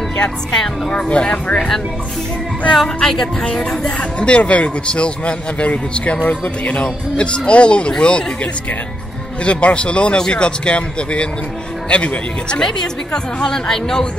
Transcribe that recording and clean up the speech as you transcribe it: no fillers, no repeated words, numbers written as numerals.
Get scammed or whatever. And well, I get tired of that. And they are very good salesmen and very good scammers, but you know, it's all over the world you get scammed. It's in Barcelona we got scammed, and everywhere you get scammed. And maybe it's because in Holland I know.